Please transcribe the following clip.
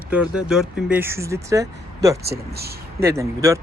4'e 4500 litre 4 silindir. Dediğim gibi.